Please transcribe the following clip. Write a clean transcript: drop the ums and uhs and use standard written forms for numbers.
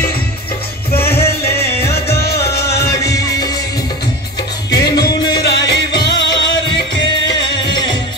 पहले अगाड़ी के नून राई वार के।